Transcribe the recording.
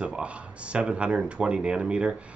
Of 720 nanometer.